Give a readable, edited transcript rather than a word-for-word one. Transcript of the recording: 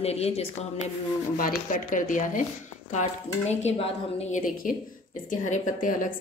ले लिए जिसको हमने बारीक कट कर दिया है। काटने के बाद हमने ये देखिए इसके हरे पत्ते अलग से।